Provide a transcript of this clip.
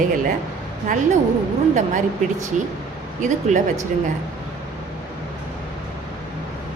நல்ல ஒரு உருண்டை மாதிரி பிடிச்சி இதுக்குள்ளே வச்சுருங்க.